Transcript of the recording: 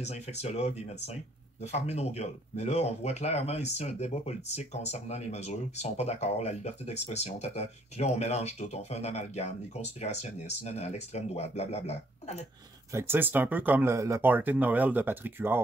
Des infectiologues, des médecins, de fermer nos gueules. Mais là, on voit clairement ici un débat politique concernant les mesures qui sont pas d'accord, la liberté d'expression, tata. Puis là, on mélange tout, on fait un amalgame, les conspirationnistes, l'extrême droite, blablabla. Fait que tu sais, c'est un peu comme le party de Noël de Patrick Huard.